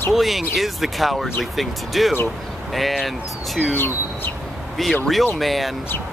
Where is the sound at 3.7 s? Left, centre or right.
Left.